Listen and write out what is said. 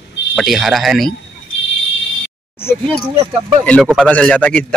But ये हरा है नहीं। इन लोग को पता चल जाता कि।